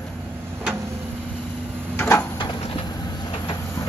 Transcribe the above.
(no speech)